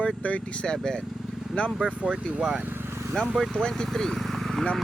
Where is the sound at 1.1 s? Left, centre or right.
Centre.